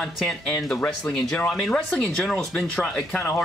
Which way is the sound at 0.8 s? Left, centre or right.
Left.